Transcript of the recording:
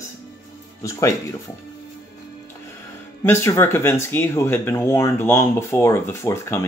It was quite beautiful. Mr. Verkhovensky, who had been warned long before of the forthcoming